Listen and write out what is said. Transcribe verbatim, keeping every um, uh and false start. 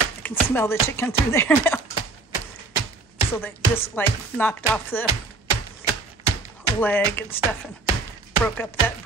I can smell the chicken through there now. So they just like knocked off the leg and stuff and broke up that.